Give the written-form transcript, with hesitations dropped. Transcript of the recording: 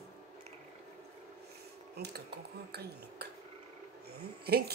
なんかここがかいいのか。